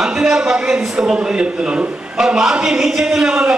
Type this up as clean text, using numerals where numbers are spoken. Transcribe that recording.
మంత్రి గారు పక్కకే తీసుకుపోతున్నారని చెప్తున్నారు. మరి మారుతి మీ చేతుల్లో ఏమన్నా?